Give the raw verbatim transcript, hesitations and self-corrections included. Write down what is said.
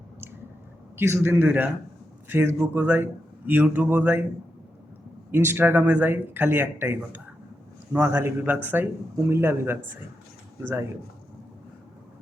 কিছুদিন ধইরা ফেসবুকও যাই, ইউটিউবও যাই, ইনস্টাগ্রামে যাই, খালি একটাই কথা, নোয়াখালী বিভাগ চাই, কুমিল্লা বিভাগ চাই। যাই হোক।